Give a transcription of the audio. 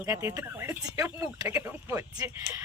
হালকা তেতো হয়েছে, মুখটা কেরম করছে।